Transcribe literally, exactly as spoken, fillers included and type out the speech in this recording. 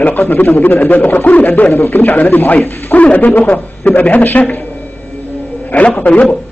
العلاقات ما بيننا وما بين الأندية الأخرى، كل الأندية، أنا ما بتكلمش على نادي معين، كل الأندية الأخرى تبقى بهذا الشكل، علاقة طيبة.